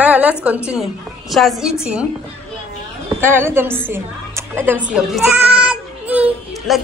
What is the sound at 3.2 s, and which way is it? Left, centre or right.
Music, centre.